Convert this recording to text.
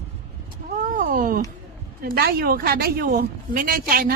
โอ้ ได้อยู่ค่ะ ได้อยู่ ไม่แน่ใจนะ